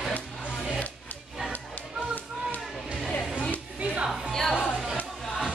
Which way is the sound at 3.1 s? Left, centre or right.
Left.